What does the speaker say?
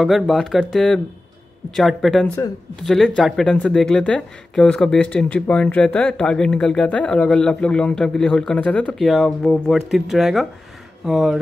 अगर बात करते हैं चार्ट पैटर्न से, तो चलिए चार्ट पैटर्न से देख लेते हैं क्या उसका best entry point रहता है, टारगेट निकल के आता है, और अगर आप लोग लॉन्ग टर्म के लिए होल्ड करना चाहते हैं तो क्या वो वर्थ it रहेगा। और।